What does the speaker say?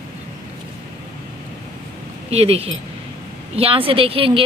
ये देखिए, यहाँ से देखेंगे।